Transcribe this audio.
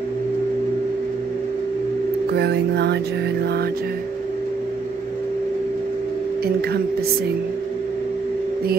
Growing larger and larger, encompassing the